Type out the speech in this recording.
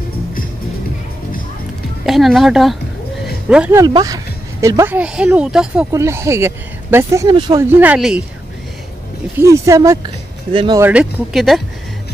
إحنا النهارده رحنا البحر، البحر حلو وتحفه وكل حاجة، بس إحنا مش واخدين عليه. في سمك زي ما وريتكم كده.